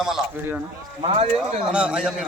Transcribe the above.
వీడియోను. అయ్యా మీరు.